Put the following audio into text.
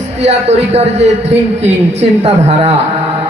চিশতিয়া তরিকার যে থিঙ্কিং, চিন্তাধারা,